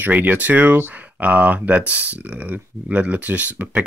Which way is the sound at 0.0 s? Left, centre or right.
Right.